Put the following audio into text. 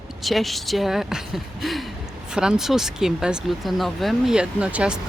Cieście francuskim bezglutenowym. Jedno ciastko.